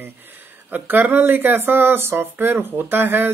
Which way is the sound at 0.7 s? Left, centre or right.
Right.